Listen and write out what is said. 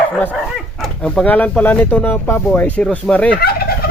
Ang pangalan pala nito na pabo ay si Rosemary.